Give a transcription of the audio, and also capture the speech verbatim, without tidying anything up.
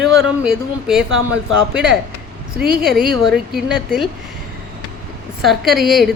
இருவரும் எதுவும் பேசாமல் சாப்பிட ஸ்ரீஹரி ஒரு கிண்ணத்தில் சர்க்கரையை எடுத்து.